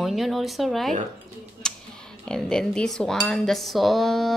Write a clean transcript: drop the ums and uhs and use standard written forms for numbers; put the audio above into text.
Onion also, right? Yeah. And then this one, the salt.